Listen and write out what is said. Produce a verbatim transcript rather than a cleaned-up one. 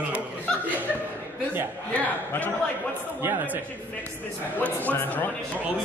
This, Yeah. Yeah. They were like, what's the one way we Yeah, that's it. can fix this? What's, what's the one issue? All